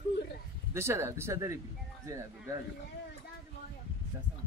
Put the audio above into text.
دشه در، دشه دری بی. زینب، در بی.